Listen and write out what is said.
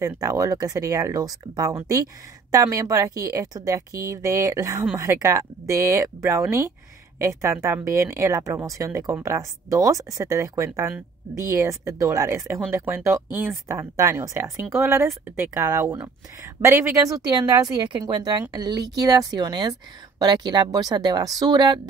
Centavos, lo que serían los Bounty. También por aquí, estos de aquí de la marca de Brownie están también en la promoción de compras 2. Se te descuentan $10. Es un descuento instantáneo, o sea, $5 de cada uno. Verifiquen sus tiendas si es que encuentran liquidaciones. Por aquí las bolsas de basura.